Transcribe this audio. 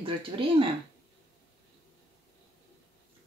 Выиграть время.